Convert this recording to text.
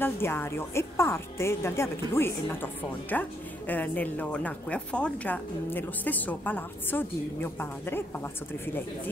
Dal diario, e parte dal diario perché lui è nato a Foggia, nacque a Foggia nello stesso palazzo di mio padre, Palazzo Trifiletti.